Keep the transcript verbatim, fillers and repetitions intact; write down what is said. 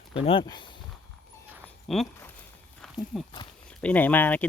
คุณนอด อืม ไปไหนมานะกิน